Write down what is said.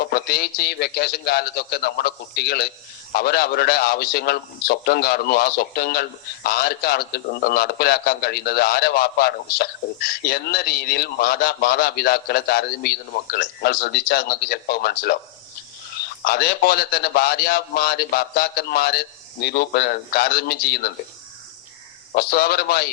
പ്രത്യേകിച്ച് ഈ വെക്കേഷൻ കാലത്തൊക്കെ നമ്മുടെ കുട്ടികൾ അവരവരുടെ ആവശ്യങ്ങൾ സ്വപ്നം കാണുന്നു. ആ സ്വപ്നങ്ങൾ ആർക്കാണ് നടപ്പിലാക്കാൻ കഴിയുന്നത്, ആരെ വാപ്പാണ് എന്ന രീതിയിൽ മാതാപിതാക്കളെ താരതമ്യം ചെയ്യുന്നുണ്ട് മക്കള്. നിങ്ങൾ ശ്രദ്ധിച്ചാൽ നിങ്ങൾക്ക് ചിലപ്പോൾ മനസ്സിലാവും. അതേപോലെ തന്നെ ഭാര്യമാര് ഭർത്താക്കന്മാരെ താരതമ്യം ചെയ്യുന്നുണ്ട്. വസ്തുതാപരമായി.